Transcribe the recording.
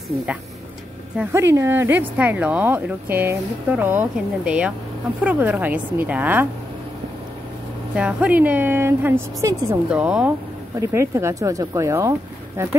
자, 허리는 랩 스타일로 이렇게 묶도록 했는데요. 한번 풀어보도록 하겠습니다. 자, 허리는 한 10cm 정도 허리 벨트가 주어졌고요. 자,